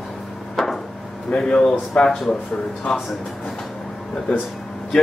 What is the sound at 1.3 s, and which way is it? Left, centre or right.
Speech, centre.